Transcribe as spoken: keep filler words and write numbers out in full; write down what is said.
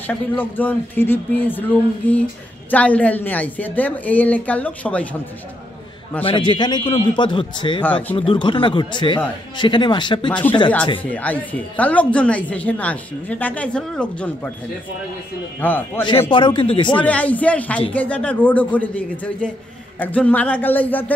মাশরাফির লোকজন three piece, লুঙ্গি, চাল ডাল নিয়ে আইছে, এতে এই এলাকার লোক সবাই সন্তুষ্ট। মানে যেখানে কোনো বিপদ হচ্ছে বা কোনো দুর্ঘটনা ঘটছে সেখানে মাশরাফি ছুটে যাচ্ছে, আইছে, তার লোকজন আইছে, সে না আসছে, সে টাকা আইছিল, লোকজন পাঠায়। হ্যাঁ, সে পরেও কিন্তু গেছে, পরে আইছে, সাইকেল যেটা রোডও করে দিয়ে গেছে। ওই যে একজন মারা গেল যাতে।